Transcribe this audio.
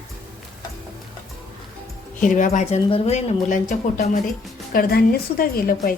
हिरव्या भाज्यांबरोबर आहे ना मुलांच्या पोटामध्ये कडधान्यसुद्धा गेलं पाहिजे.